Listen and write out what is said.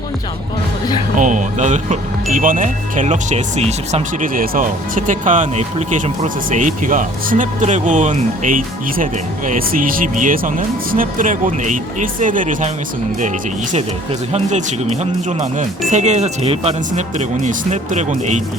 뭔지 안 빨아가지고. 나도 이번에 갤럭시 S23 시리즈에서 채택한 애플리케이션 프로세서 AP가 스냅드래곤 8 2세대. 그러니까 S22에서는 스냅드래곤 8 1세대를 사용했었는데 이제 2세대. 그래서 현재 지금 현존하는 세계에서 제일 빠른 스냅드래곤이 스냅드래곤 8.